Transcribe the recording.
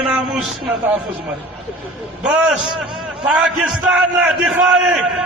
ناموس نا تحفظ مرے۔ بس پاکستان نا دفاع ءِ۔